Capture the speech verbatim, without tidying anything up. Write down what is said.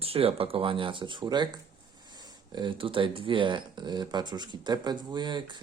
Trzy opakowania C cztery. Tutaj dwie paczuszki T P dwa.